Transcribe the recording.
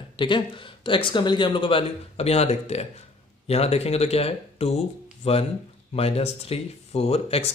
ठीक है, तो x का मिल गया हम लोग का वैल्यू। अब यहाँ देखते हैं, यहाँ देखेंगे तो क्या है 2 1 -3 4, x।